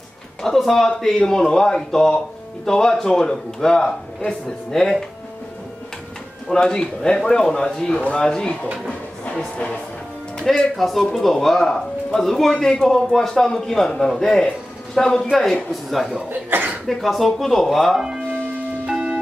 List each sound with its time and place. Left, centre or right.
0.4 s speech: centre
6.5 s speech: centre
8.0 s speech: left
8.3 s speech: centre
10.6 s speech: centre
15.7 s speech: centre
16.3 s speech: right
16.8 s speech: centre
18.9 s music: centre